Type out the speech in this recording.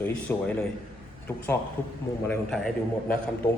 สวยๆเลย ทุกซอกทุกมุมอะไรผมถ่ายให้ดูหมดนะคำตรง